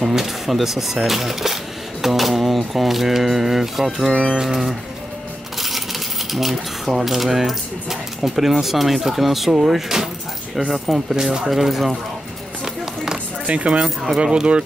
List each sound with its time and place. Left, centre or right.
0.2 s speech: centre
5.6 s speech: centre
11.1 s speech: centre
11.5 s speech: centre
13.5 s speech: right
13.8 s speech: centre
14.2 s speech: right